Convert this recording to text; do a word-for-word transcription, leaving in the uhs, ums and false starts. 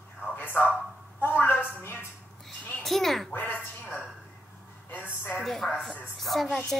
Okay, so who loves music? Tina. Tina. Where does Tina live? In San Yeah, Francisco. San Francisco.